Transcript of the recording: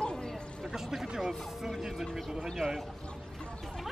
Так а что ты хотела? Целый день за ними тут гоняют.